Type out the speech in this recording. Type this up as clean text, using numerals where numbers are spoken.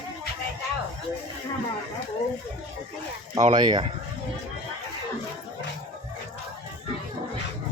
เอาอะไรอีกอะ